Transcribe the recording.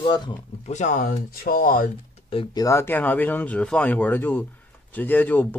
腾，不像敲啊，给它垫上卫生纸放一会儿，它就直接就不。